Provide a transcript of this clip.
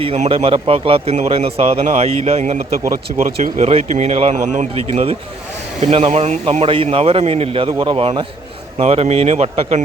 നമ്മുടെ മരപ്പാക്ലാത്തി എന്ന് പറയുന്ന സാധനം, അയില, ഇങ്ങനത്തെ കുറച്ച് കുറച്ച് വെറൈറ്റി മീനുകളാണ് വന്നുകൊണ്ടിരിക്കുന്നത്. പിന്നെ നമ്മുടെ ഈ നവര മീനില്ലേ, അത് കുറവാണ്. നവര മീൻ, വട്ടക്കണ്ണി.